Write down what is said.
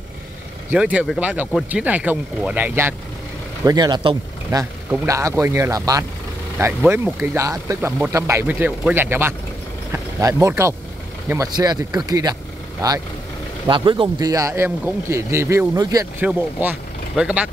Giới thiệu với các bác là con 920 của đại gia coi như là Tùng nè, cũng đã coi như là bán. Đấy, với một cái giá tức là 170 triệu có dành cho bác. Đấy, một câu. Nhưng mà xe thì cực kỳ đẹp. Đấy. Và cuối cùng thì em cũng chỉ review nói chuyện sơ bộ qua với các bác.